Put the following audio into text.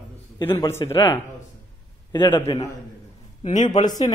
ಇದನ್ನ ಬಳಸಿದ್ರಾ? ಇದೇ ಡಬ್ಬಿನ ನೀವು ಬಳಸಿ.